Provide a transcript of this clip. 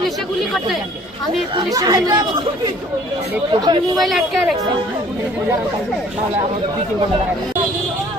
পুলিশে গুলি করছে, আমি পুলিশের আমি মোবাইল আটকে রাখছি।